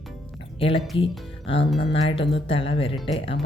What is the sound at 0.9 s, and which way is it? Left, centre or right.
Speech, left.